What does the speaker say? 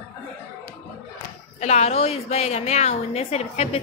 العرايس بقى يا جماعة والناس اللي بتحب.